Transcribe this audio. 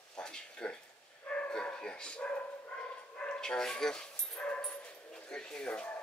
Watch. Good. Good, yes. Charlie, heel. Good heel.